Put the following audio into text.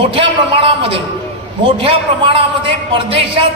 मोठ्या प्रमाणामध्ये परदेशात.